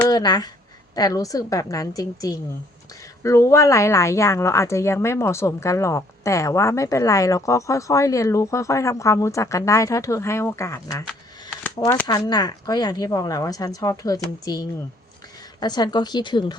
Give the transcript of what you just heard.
อร์นะ แต่รู้สึกแบบนั้นจริงๆ รู้ว่าหลาย ๆ อย่างเราอาจจะยังไม่เหมาะสมกันหรอก แต่ว่าไม่เป็นไรเราก็ค่อยๆเรียนรู้ค่อย ๆทำความรู้จักกันได้ ถ้าเธอให้โอกาสนะ เพราะว่าฉันน่ะ ก็อย่างที่บอกแหละว่าฉันชอบเธอจริง ๆ และฉันก็คิดถึง